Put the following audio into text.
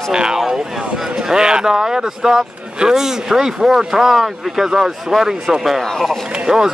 Ow. And I had to stop three, four times because I was sweating so bad. It was